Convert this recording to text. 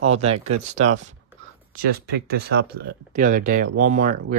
All that good stuff. Just picked this up the other day at Walmart. We